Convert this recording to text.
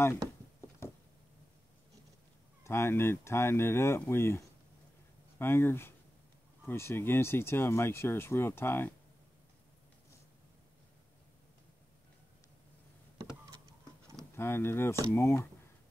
Tighten it up with your fingers. Push it against each other, make sure it's real tight. Tighten it up some more.